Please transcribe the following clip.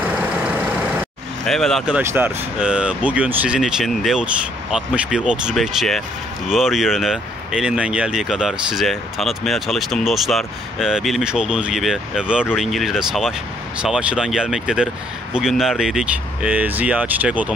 Evet arkadaşlar, bugün sizin için Deutz 6135C Warrior'ını elimden geldiği kadar size tanıtmaya çalıştım dostlar. Bilmiş olduğunuz gibi Warrior İngilizce'de savaşçıdan gelmektedir. Bugün neredeydik? Ziya Çiçek Otomobil.